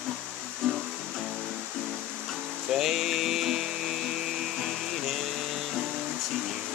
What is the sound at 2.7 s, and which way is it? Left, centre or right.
Music, centre.